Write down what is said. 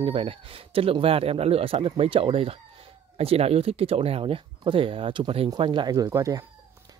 Như vậy này, chất lượng va thì em đã lựa sẵn được mấy chậu ở đây rồi. Anh chị nào yêu thích cái chậu nào nhé, có thể chụp màn hình khoanh lại gửi qua cho em.